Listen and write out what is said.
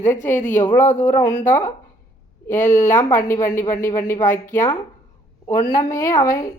இதை செய்து எவ்வளோ தூரம் உண்டோ எல்லாம் பண்ணி பண்ணி பண்ணி பண்ணி பாக்கியான். ஒன்றுமே அவன்.